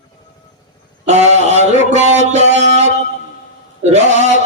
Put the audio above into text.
আর কত।